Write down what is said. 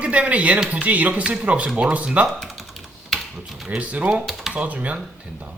그렇기 때문에 얘는 굳이 이렇게 쓸 필요 없이 뭘로 쓴다? 그렇죠. else로 써주면 된다.